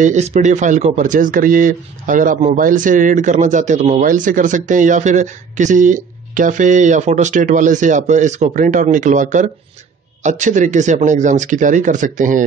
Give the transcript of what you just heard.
इस PDF file को purchase करिए। अगर आप मोबाइल से रीड करना चाहते हैं तो मोबाइल से कर सकते हैं, या फिर किसी कैफ़े या फोटोस्टेट वाले से आप इसको प्रिंट आउट निकलवा कर अच्छे तरीके से अपने एग्जाम्स की तैयारी कर सकते हैं।